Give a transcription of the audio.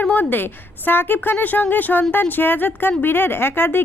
মধ্যে শাকিব খানের সঙ্গে সন্তান শেহজাদ খান বীরের একাধিক।